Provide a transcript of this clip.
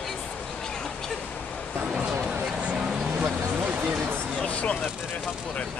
Ну что, на переговоры.